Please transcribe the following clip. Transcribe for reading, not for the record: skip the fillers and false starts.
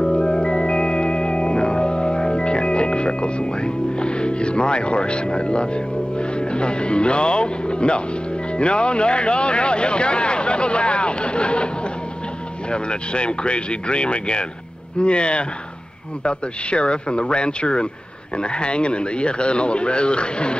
No, you can't take Freckles away. He's my horse, and I love him. I love him. No, no. No, no, no, no. You can't take Freckles away. You're having that same crazy dream again. Yeah, about the sheriff and the rancher and the hanging and the and all the rest.